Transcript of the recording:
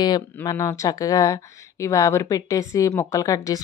మనం చక్కగా ఇవి ఆవిరి పెట్టేసి ముక్కలు కట్ చేసి.